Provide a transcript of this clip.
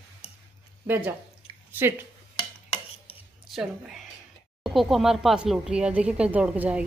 बैठ जाओ, सिट। चलो भाई, कोको हमारे पास लौट रही है, देखिए कैसे दौड़ के जाएगी।